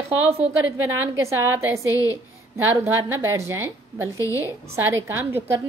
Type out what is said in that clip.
खौफ होकर इत्मीनान के साथ ऐसे ही धार उधार न बैठ जाएं, बल्कि ये सारे काम जो करने।